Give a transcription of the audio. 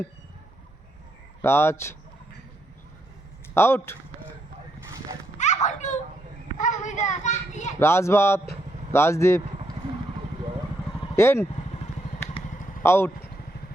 Raj out. Rajbat Rajdeep in out.